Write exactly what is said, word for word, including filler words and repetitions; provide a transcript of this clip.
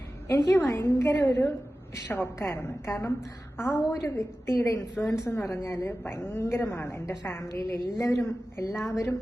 എനിക്ക് ഭയങ്കര ഒരു ഷോക്കായിരുന്നു. കാരണം ആ ഒരു വ്യക്തിയുടെ ഇൻഫ്ലുവൻസ് എന്ന് പറഞ്ഞാൽ ഭയങ്കരമാണ്. എന്റെ ഫാമിലിയിൽ എല്ലാവരും എല്ലാവരും.